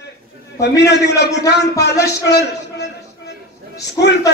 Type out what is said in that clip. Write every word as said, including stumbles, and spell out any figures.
په مینه دې وله بوټان پالش کړل، سکول ته.